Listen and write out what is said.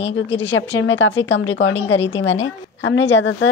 क्योंकि रिसेप्शन में काफ़ी कम रिकॉर्डिंग करी थी मैंने। हमने ज़्यादातर।